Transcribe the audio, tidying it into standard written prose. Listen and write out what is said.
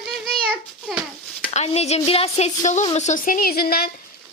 Yattın. Anneciğim, biraz sessiz olur musun? Senin yüzünden.